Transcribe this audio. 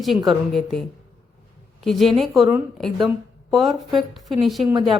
Stitching करून घेते की जेणेकरून एकदम परफेक्ट फिनिशिंगमध्ये.